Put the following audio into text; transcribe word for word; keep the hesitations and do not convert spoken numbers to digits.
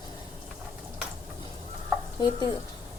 It is.